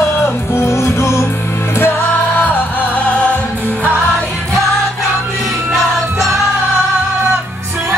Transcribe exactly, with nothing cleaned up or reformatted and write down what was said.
Empedu dan akhirnya kau tinggalkan.